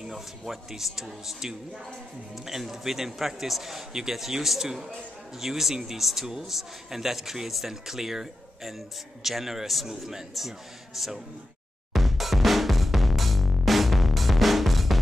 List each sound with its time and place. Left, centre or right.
0.1 s a man's voice: centre
11.9 s music: centre